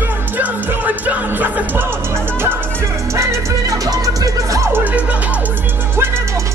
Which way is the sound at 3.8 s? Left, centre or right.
Right.